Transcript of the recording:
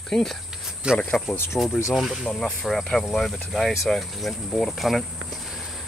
Pink. We've got a couple of strawberries on, but not enough for our pavlova today, so we went and bought a punnet.